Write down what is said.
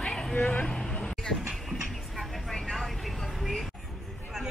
Yeah. That everything is happening right now is because we.